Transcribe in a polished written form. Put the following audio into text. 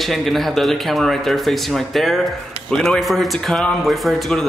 Gonna have the other camera right there facing right there. We're gonna wait for her to come, wait for her to go to the